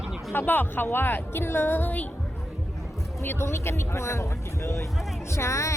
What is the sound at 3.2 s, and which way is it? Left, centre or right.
Speech, left.